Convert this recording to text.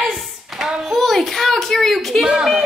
Holy cow, Kira, are you kidding me?